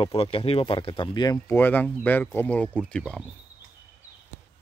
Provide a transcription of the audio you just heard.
Por aquí arriba para que también puedan ver cómo lo cultivamos.